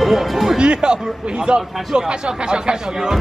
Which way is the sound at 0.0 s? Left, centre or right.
Centre.